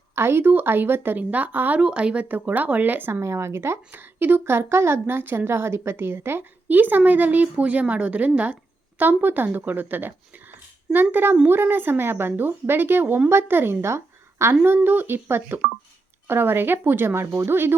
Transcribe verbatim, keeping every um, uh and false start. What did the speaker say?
ಐದು ಐವತ್ತರಿಂದ ಆರು ಐವತ್ತು ಕೂಡ ಒಳ್ಳೆಯ ಸಮಯವಾಗಿದೆ. ಇದು ಕರ್ಕ ಲಗ್ನ ಚಂದ್ರ ಅಧಿಪತಿ ಇರುತ್ತೆ. ಈ ಸಮಯದಲ್ಲಿ ಪೂಜೆ ಮಾಡೋದ್ರಿಂದ ತಂಪು ತಂದುಕೊಡುತ್ತದೆ. ನಂತರ ಮೂರನೇ ಸಮಯ ಬಂದು ಬೆಳಿಗ್ಗೆ ಒಂಬತ್ತರಿಂದ ಹನ್ನೊಂದು ಇಪ್ಪತ್ತು ರವರೆಗೆ ಪೂಜೆ ಮಾಡ್ಬೋದು. ಇದು.